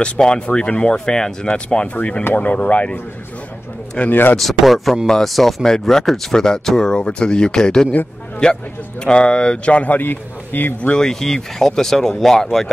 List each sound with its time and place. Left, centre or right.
0.0 s speech: centre
4.1 s a man's voice: left
4.4 s speech: centre
9.8 s a man's voice: left
11.0 s speech: centre